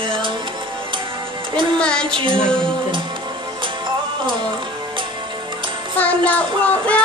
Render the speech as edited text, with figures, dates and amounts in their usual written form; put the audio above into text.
Remind you. Oh, find out what we